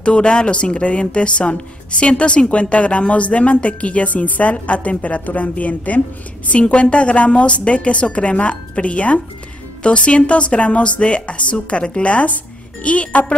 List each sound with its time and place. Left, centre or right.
0.0 s speech: left